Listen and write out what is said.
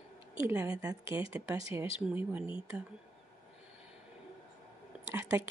Y la verdad que este paseo es muy bonito. Hasta